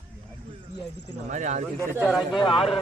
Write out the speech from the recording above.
இந்த மாதிரி 6 சிக்ஸ். 6.